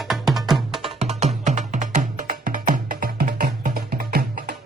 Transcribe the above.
(no speech)